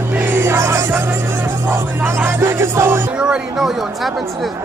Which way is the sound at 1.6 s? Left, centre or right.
Right.